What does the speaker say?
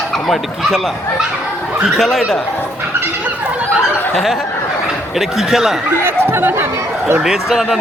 ওমা, এটা কি খেলা? কি খেলা এটা? হ্যাঁ, এটা কি খেলা? ও, লেজ টানাটানি।